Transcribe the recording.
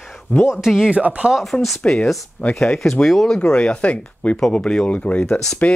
What do you, apart from spears, okay, because we all agree, I think we probably all agree that spears